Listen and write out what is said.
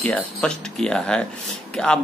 स्पष्ट किया है कि आप।